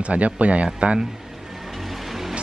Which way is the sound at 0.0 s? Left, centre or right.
Right.